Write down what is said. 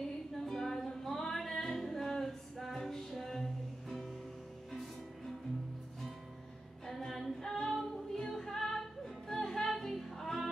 Evening by the morning looks like shit. And I know you have a heavy heart.